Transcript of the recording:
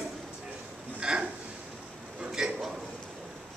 Eh? Okay.